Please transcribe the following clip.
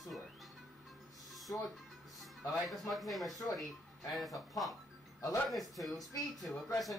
Short. Alright, this monkey's name is Shorty, and it's a punk. Alertness 2, speed 2, aggression.